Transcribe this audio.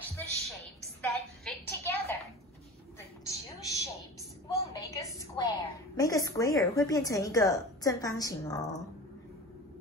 The shapes that fit together. The two shapes will make a square. Make a square 会变成一个正方形哦。